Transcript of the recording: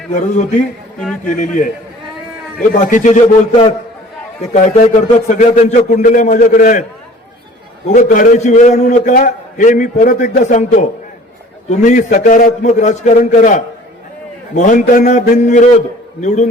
गरज होती ती मी केलेली आहे. हे बाकीचे जे बोलतात ते काय काय करतात, सगळ्या त्यांच्या कुंडल्या माझ्याकडे आहेत. उगं काढायची वेळ आणू नका. हे मी परत एकदा सांगतो, तुम्ही सकारात्मक राजकारण करा. महंतांना बिनविरोध निवडून.